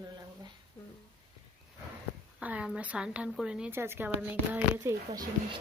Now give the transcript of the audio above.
লাগবে। আর আমরা স্নান টান করে নিয়েছি, আজকে আবার মেঘলা হয়ে গেছে। এই পাশে।